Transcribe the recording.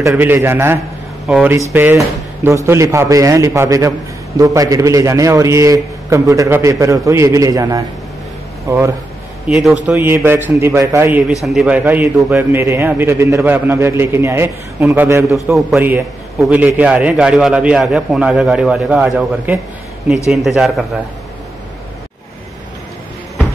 भी ले जाना है। और इस पे दोस्तों लिफाफे हैं, लिफाफे का 2 पैकेट भी ले जाने हैं। और ये कंप्यूटर का पेपर है दोस्तों, ये भी ले जाना है। और ये दोस्तों ये बैग संदीप भाई का है, ये भी संदीप भाई का, ये 2 बैग मेरे हैं। अभी रविंद्र भाई अपना बैग लेके नहीं आए, उनका बैग दोस्तों ऊपर ही है, वो भी लेके आ रहे हैं। गाड़ी वाला भी आ गया, फ़ोन आ गया गाड़ी वाले का, आ जाओ करके, नीचे इंतज़ार कर रहा है।